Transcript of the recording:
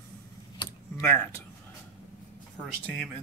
Matt, first team in